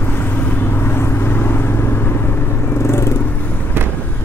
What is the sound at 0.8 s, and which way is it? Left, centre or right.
Vehicle, left.